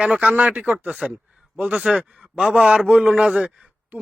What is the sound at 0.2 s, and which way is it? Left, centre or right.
Speech, right.